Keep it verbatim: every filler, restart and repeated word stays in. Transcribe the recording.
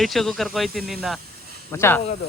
ಶೋಗೂ ಕರ್ಕೊಯ್ತೀನಿ ನಿನ್ನ ಮಚ್ಚ. ಹೋಗೋದು.